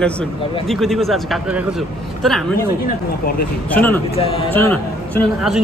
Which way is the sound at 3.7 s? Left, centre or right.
Centre.